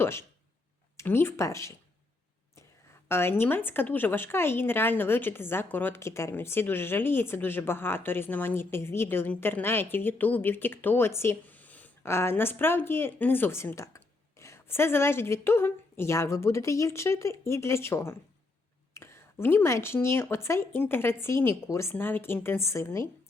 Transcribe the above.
Тож, міф перший. Німецька дуже важка, її нереально вивчити за короткий термін. Всі дуже жаліються, дуже багато різноманітних відео в інтернеті, в Ютубі, в Тіктоці. Насправді не зовсім так. Все залежить від того, як ви будете її вчити і для чого. В Німеччині оцей інтеграційний курс, навіть інтенсивний,